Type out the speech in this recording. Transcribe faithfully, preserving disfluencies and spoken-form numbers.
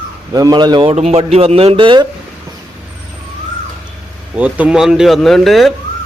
നമ്മളെ ലോഡും വണ്ടി വന്നിട്ടുണ്ട്, പോത്തും വണ്ടി വന്നിട്ടുണ്ട്.